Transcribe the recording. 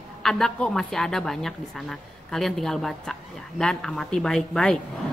Ada kok, masih ada banyak di sana. Kalian tinggal baca ya dan amati baik-baik.